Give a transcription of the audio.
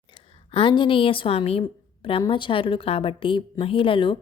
ఆంజనేయ స్వామి బ్రహ్మచారుడు కాబట్టి మహిళలు.